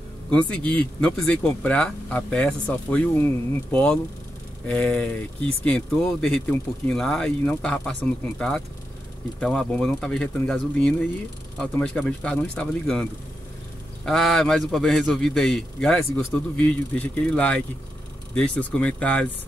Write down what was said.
Consegui, não precisei comprar a peça, só foi um polo que esquentou, derreteu um pouquinho lá e não estava passando contato. Então a bomba não estava injetando gasolina e automaticamente o carro não estava ligando. Ah, mais um problema resolvido aí. Galera, se gostou do vídeo, deixa aquele like, deixe seus comentários.